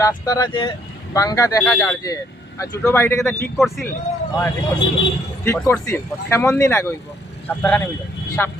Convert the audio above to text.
রাস্তাটা যে বাঙ্গা দেখা যার যে, আর ছোট ভাইটাকে তো ঠিক করছিল নি? হ্যাঁ, ঠিক করছিল। ঠিক করছিল। কেমন দিন আগে হইব? সপ্তাহখানেক হয়ে যায়। সপ্তাহ।